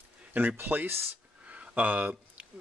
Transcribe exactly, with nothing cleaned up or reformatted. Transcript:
and replace uh,